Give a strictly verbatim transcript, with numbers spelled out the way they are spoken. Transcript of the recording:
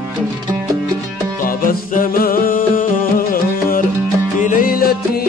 طاب السمار في ليلة.